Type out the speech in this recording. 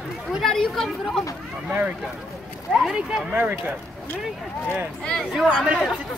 Where are you come from? America. America. America. America. Yes. You American.